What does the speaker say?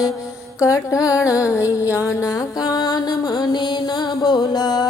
કઠણ હૈયાના કાન મને ન બોલાય.